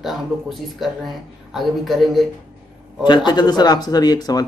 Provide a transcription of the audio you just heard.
हम लोग कोशिश कर रहे हैं, आगे भी करेंगे। और चलते चलते सर आपसे सर ये एक सवाल।